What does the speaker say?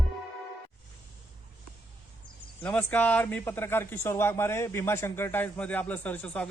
नमस्कार, मी पत्रकार किशोर वाघमारे, भीमाशंकर टाइम्स मध्ये आपलं सहर्ष स्वागत.